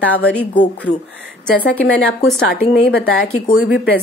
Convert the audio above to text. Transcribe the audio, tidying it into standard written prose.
शतावरी, गोखरू। जैसा कि मैंने आपको स्टार्टिंग में ही बताया कि कोई भी